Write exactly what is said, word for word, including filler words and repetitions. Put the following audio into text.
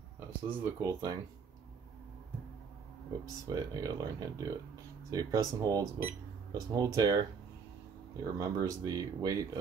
Oh, so this is the cool thing. Oops, wait, I gotta learn how to do it. So you press and hold, press and hold tare. It remembers the weight.